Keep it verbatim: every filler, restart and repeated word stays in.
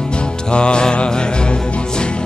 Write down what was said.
Time.